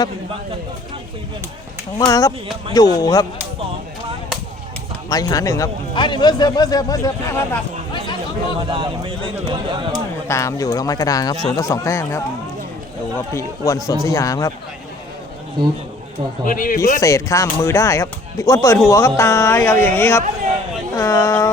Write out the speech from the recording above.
มาครับอยู่ครับ ไปหาหนึ่งครับ ไอ้นี่มือเสียบมือเสียบมือเสียบ5,000 บาท ตามอยู่แล้วไม้กระดานครับ0-2แต้มครับ ดูว่าพี่อ้วนสวนสยามครับ 0-2 พิเศษข้ามมือได้ครับพี่อ้วนเปิดหัวครับตายครับอย่างนี้ครับ